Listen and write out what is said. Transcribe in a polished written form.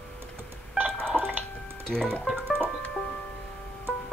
Dang.